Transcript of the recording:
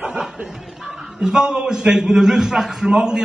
His Volvo estate with a roof rack from Aldi.